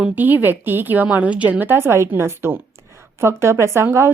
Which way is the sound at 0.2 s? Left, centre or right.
Right.